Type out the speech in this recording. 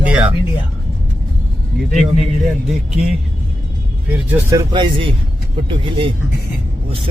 India. Gateway of India देख के फिर जो सरप्राइज है पट्टू के लिए, वो।